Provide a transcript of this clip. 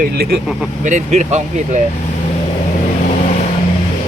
ยลืมไม่ได้ซื้อทองผิดเลย